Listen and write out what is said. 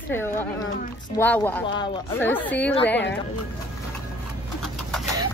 To Wawa. So see you there.